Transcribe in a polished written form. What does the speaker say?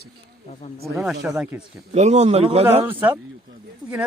Buradan aşağıdan keseceğim. Kalın onlar Bunu buradan yukarıdan. alırsam bu yine.